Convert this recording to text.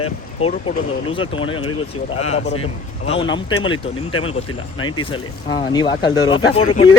Powder powder ಲೂಸಲ್ಲಿ ತೊಗೊಂಡೋಗಿ ಅಂಗಡಿಗಳು ಸಿಗೋದು, ಆ ಥರ ಬರೋದು. ನಾವು ನಮ್ಮ ಟೈಮಲ್ಲಿ ಇತ್ತು, ನಿಮ್ಮ ಟೈಮಲ್ಲಿ ಗೊತ್ತಿಲ್ಲ, 90ಸಲ್ಲಿ. ಹಾಂ, ನೀವು ಹಾಕಲ್ದವರು ಅಂತ. ಪೌಡರ್.